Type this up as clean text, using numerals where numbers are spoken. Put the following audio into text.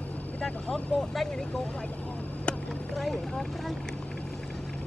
គេថាក្រហមគោដេញនេះគោខ្លាចក្រហមត្រី ក្រហមត្រី។